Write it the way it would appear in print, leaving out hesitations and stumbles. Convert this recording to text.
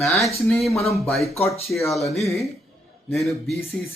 మ్యాచ్ని మనం బైకాట్ చేయాలని నేను బీసీసీ.